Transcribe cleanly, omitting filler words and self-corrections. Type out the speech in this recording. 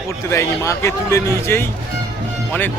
করতে দেয়নি, মাকে তুলে নিজেই অনেক।